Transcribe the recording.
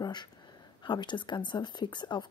Brush habe ich das Ganze fix auf.